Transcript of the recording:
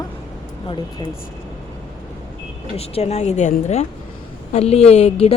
ನೋಡಿ ಫ್ರೆಂಡ್ಸ್, ಎಷ್ಟು ಚೆನ್ನಾಗಿದೆ ಅಂದರೆ ಅಲ್ಲಿ ಗಿಡ.